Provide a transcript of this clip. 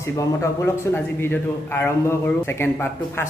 শিৱমত ব'লকচোন আজি ভিডিঅ'টো আৰম্ভ কৰোঁ, ছেকেণ্ড পাৰ্টটো। ফাৰ্ষ্ট।